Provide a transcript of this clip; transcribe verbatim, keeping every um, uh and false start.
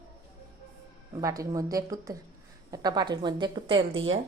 বাটির মধ্যে একটু একটা বাটির মধ্যে একটু তেল দিয়ে।